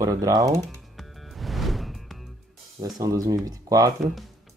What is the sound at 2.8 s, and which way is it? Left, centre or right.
Speech, right.